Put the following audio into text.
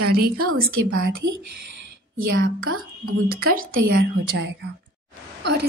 डालिएगा, उसके बाद ही यह आपका गूंथ कर तैयार हो जाएगा। और।